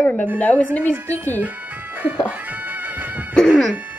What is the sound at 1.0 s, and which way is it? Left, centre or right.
Speech, right.